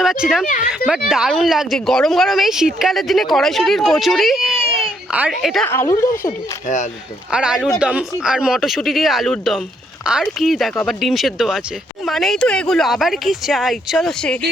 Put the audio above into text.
পারছি না, বাট দারুণ লাগছে গরম গরম এই শীতকালের দিনে কড়াইশুটির কচুরি। আর এটা আলুর দম শুধু, হ্যাঁ, আলুর দম। আর আলুর দম আর মটরশুঁটি দিয়ে আলুর দম। আর কি দেখো, আবার ডিম সেদ্ধ আছে। মানেই তো এগুলো, আবার কি চাই? চলো সে।